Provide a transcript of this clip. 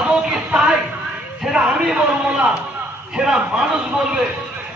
কি তাই সেটা আমি বলবো না, সেটা মানুষ বলবে।